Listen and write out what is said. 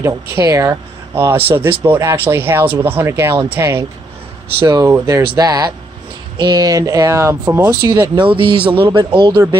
Don't care. So this boat actually hails with a 100-gallon tank. So there's that. And for most of you that know these a little bit older